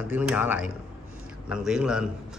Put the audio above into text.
Tiếng nó nhỏ lại, nâng tiếng lên.